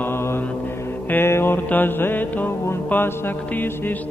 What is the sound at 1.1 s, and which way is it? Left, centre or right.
Music, left.